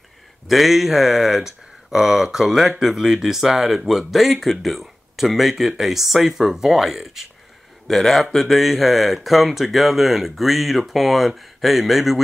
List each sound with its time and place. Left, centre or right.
0.5 s speech: centre
7.9 s speech: centre